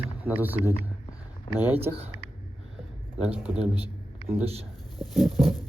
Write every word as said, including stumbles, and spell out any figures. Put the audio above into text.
Вона тут сидить на яйцях. Зараз подивлюсь ближче.